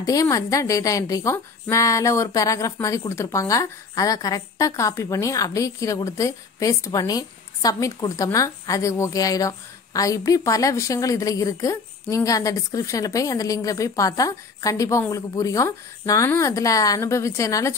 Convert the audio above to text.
அதே மாதிரி தான் டேட்டா என்ட்ரிக்கும் மேலே ஒரு பேராகிராஃப் மாதிரி கொடுத்துருப்பாங்க. அதை கரெக்டாக காப்பி பண்ணி அப்படியே கீழே கொடுத்து பேஸ்ட் பண்ணி சப்மிட் கொடுத்தோம்னா அது ஓகே ஆகிடும். இப்படி பல விஷயங்கள் இதில் இருக்குது. நீங்கள் அந்த டிஸ்கிரிப்ஷனில் போய் அந்த லிங்கில் போய் பார்த்தா கண்டிப்பாக உங்களுக்கு புரியும். நானும் அதில் அனுபவிச்சதுனால.